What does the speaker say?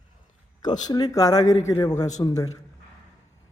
कसली कारागिरी केली आहे बघा सुंदर.